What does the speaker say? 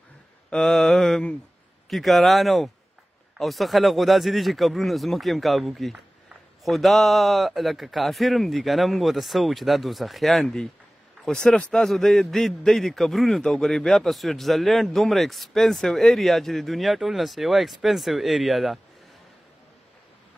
کیکران او څه خلک خو داسې دي چې قبرونو ځمکې هم کابو کړي. خو دا لکه کافر هم دي که نه، موږ ورته څه وو چې دا دوزخیان دي، خو صرف ستاسو دی قبرونو ته وګورئ. بیا په سویټزرلینډ دومره expensive area چې د دنیا ټول نه سیوا expensive area ده.